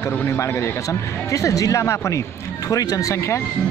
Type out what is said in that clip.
निर्माण गरिएका छन्। त्यस्तै जिल्लामा पनि थोरै जनसङ्ख्या।